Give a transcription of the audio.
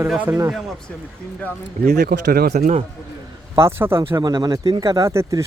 করছেন না, নিজে কষ্ট করে করছেন না। 5 শতাংশের মানে 3 কাঠা 33।